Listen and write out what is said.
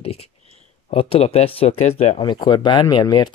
Attól a perctől kezdve, amikor bármilyen mértékű.